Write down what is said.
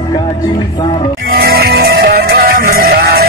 Ka jingsarong. Bakla mynta.